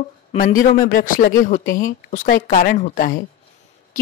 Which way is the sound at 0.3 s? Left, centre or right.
Left.